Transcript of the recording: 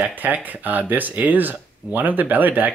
Deck Tech. This is one of the better decks.